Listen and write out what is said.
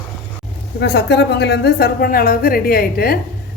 இப்போ சர்க்கரை பொங்கல் வந்து சர்வ் பண்ண அளவுக்கு ரெடி ஆகிட்டு.